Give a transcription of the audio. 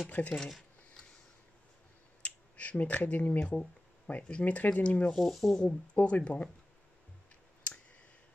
Préférez. Je mettrai des numéros. Ouais, je mettrai des numéros au ruban.